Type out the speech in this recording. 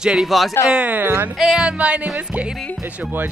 JD Vlogs and my name is Katie. It's your boy